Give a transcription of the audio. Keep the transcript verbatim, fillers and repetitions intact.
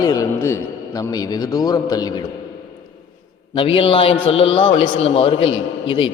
இருந்து நம்மை வெகு தூரம் தள்ளிவிடும். நபிகள் நாயகம் ஸல்லல்லாஹு அலைஹி வஸல்லம் அவர்கள் இதை.